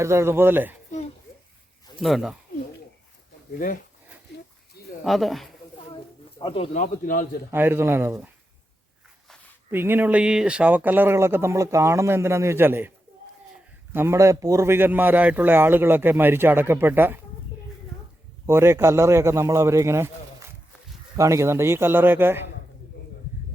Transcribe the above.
1930 അല്ലേ? ഇത് വേണ്ട. അത് 1944 ചേട്ടാ. 1940. അപ്പം ഇങ്ങനെയുള്ള ഈ ശവക്കല്ലറകളൊക്കെ നമ്മൾ കാണുന്നത് എന്തിനാന്ന് ചോദിച്ചാലേ, നമ്മുടെ പൂർവികന്മാരായിട്ടുള്ള ആളുകളൊക്കെ മരിച്ചടക്കപ്പെട്ട ഓരോ കല്ലറയൊക്കെ നമ്മളവരെ ഇങ്ങനെ കാണിക്കുന്നുണ്ട്. ഈ കല്ലറയൊക്കെ.